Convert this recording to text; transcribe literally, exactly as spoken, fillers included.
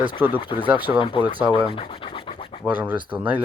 To jest produkt, który zawsze Wam polecałem. Uważam, że jest to najlepszy.